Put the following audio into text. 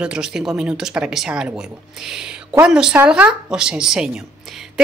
Otros 5 minutos para que se haga el huevo. Cuando salga os enseño.